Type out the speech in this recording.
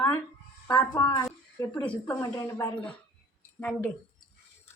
பார்ப்போம் எப்படி சுத்தம் பண்ணுறேன்னு பாருங்கள். நண்டு.